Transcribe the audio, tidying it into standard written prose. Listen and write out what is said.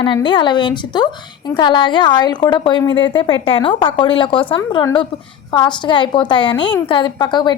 అలా వేయించుతూ ఇంకా అలాగే ఆయిల్ కూడా పొయ్యి మీద అయితే పెట్టాను పకోడీల కోసం, రెండు ఫాస్ట్గా అయిపోతాయని. ఇంకా అది పక్కకు.